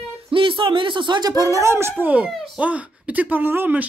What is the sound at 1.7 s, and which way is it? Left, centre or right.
Speech, right.